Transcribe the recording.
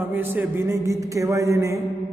આવે છે, અભિનય ગીત કહેવાય જેને.